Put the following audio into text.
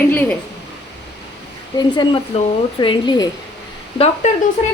Friendly है, tension मत low, friendly है डॉक्टर दूसरे।